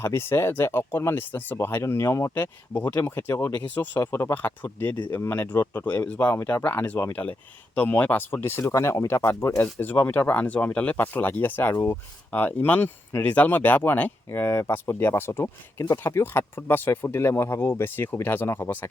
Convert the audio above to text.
ভাবিছে যে অকণমান ডিষ্টেঞ্চটো বঢ়াই দিওঁ। নিয়মতে বহুতে মই খেতিয়কক দেখিছোঁ 6 ফুটৰ পৰা 7 ফুট দিয়ে, মানে দূৰত্বটো এজোপা অমিতাৰ পৰা আন এজোপা অমিতালৈ। তো মই 5 ফুট দিছিলোঁ কাৰণে অমিতা পাতবোৰ এজোপা অমিতাৰ পৰা আন এজোপা অমিতালৈ পাতটো লাগি আছে আৰু ইমান ৰিজাল্ট মই বেয়া পোৱা নাই 5 ফুট দিয়াৰ পাছতো। কিন্তু তথাপিও 7 ফুট বা 6 ফুট দিলে মই ভাবোঁ বেছি সুবিধাজনক হ'ব চাগে।